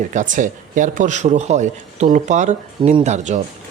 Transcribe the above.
কাছে। এরপর শুরু হয় তোলপাড় নিন্দার ঝড়।